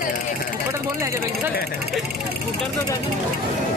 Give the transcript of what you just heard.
फुकटच बोलणे याच्यापेक्षा. फुकट.